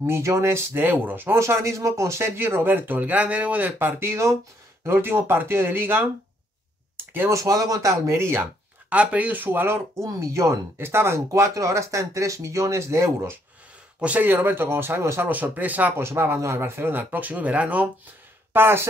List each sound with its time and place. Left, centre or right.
0.0 s speech: right
1.4 s speech: right
3.7 s speech: right
7.2 s speech: right
7.9 s speech: right
8.4 s speech: right
9.9 s speech: right
10.8 s speech: right
13.9 s speech: right
14.3 s speech: right
15.2 s speech: right
16.0 s speech: right
17.1 s speech: right
18.5 s speech: right